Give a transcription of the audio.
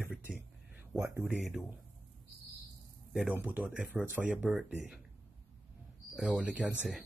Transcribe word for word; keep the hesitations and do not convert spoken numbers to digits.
Everything. What do they do? They don't put out efforts for your birthday. I only can say,